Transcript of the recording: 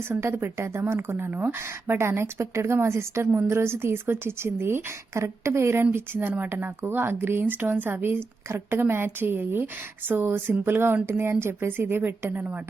ఉంటే అది పెట్టేద్దాం అనుకున్నాను. బట్ అన్ఎక్స్పెక్టెడ్గా మా సిస్టర్ ముందు రోజు తీసుకొచ్చి ఇచ్చింది. కరెక్ట్ పేరు అనిపించింది అనమాట నాకు. ఆ గ్రీన్ స్టోన్స్ అవి కరెక్ట్గా మ్యాచ్ అయ్యాయి. సో సింపుల్గా ఉంటుంది అని చెప్పేసి ఇదే పెట్టాను అనమాట.